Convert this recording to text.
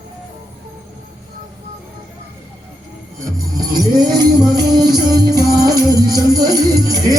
Devi Maheshwari Parvathi Shankari.